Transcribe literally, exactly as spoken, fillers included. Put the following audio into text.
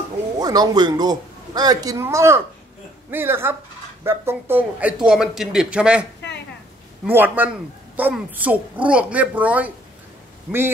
โอ้ยน้องบึงดูน่ากินมาก นี่แหละครับ แบบตรงๆ ไอตัวมันกินดิบใช่ไหม ใช่ค่ะ หนวดมันต้มสุกลวกเรียบร้อย มี